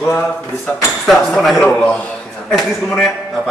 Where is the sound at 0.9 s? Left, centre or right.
Centre.